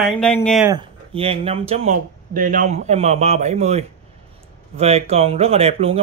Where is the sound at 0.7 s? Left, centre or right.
Centre.